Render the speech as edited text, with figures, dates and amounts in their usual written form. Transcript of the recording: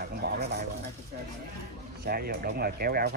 Con bỏ cái tay qua. Sát vô, đúng rồi, kéo cái áo.